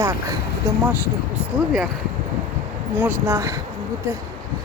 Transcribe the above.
Як в домашніх условиях можна бути.